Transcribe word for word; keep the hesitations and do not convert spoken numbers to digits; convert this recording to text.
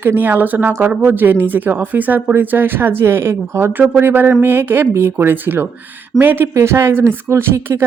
নিয়ে আলোচনা করব যে নিজেকে অফিসার পরিচয় সাজিয়ে এক ভদ্র পরিবারের মেয়েকে বিয়ে করেছিল। মেয়েটি পেশায় একজন স্কুল শিক্ষিকা।